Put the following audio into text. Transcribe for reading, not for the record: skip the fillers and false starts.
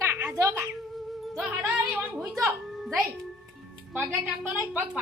કા આ જો કા જો હડો આવી ઓમ હુઈ જો જઈ પગે ટાકતો નહીં પગ.